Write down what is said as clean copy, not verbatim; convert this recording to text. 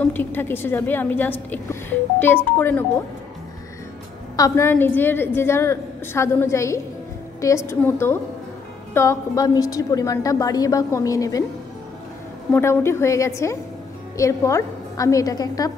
ঠিকঠাক এসে যাবে। আমি জাস্ট একটু টেস্ট করে নেব। আপনারা নিজের যে যার স্বাদ অনুযায়ী টেস্ট মতো টক বা মিষ্টির পরিমাণটা বাড়িয়ে বা কমিয়ে নেবেন। মোটামুটি হয়ে গেছে। এরপর আমি এটাকে একটা